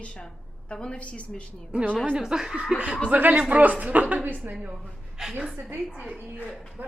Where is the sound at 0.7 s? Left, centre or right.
Left.